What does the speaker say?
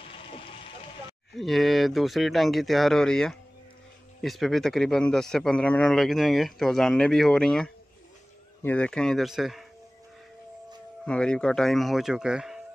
ये दूसरी टंकी तैयार हो रही है, इस पे भी तकरीबन 10 से 15 मिनट लग जाएंगे। तो अजानें भी हो रही हैं। ये देखें इधर से मगरिब का टाइम हो चुका है।